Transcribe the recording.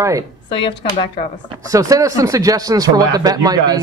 Right. So you have to come back, Travis. So send us some suggestions for what the bet might be.